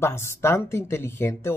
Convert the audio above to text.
Bastante inteligente.